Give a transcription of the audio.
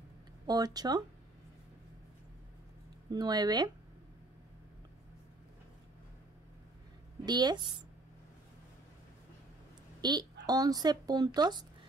8, 9, 10 y 11 puntos.